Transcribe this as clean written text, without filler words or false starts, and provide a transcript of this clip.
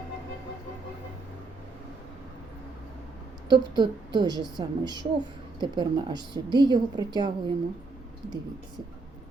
Тобто той же самий шов, тепер ми аж сюди його протягуємо. Дивіться.